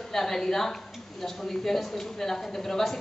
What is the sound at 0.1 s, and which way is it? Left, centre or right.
A woman's voice, centre.